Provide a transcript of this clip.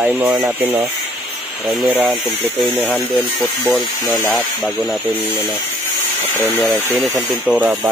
Primer natin, no. Primeran, kumpletuhin yung handle, football, no, lahat bago natin ano, primer. Finish ang pintura.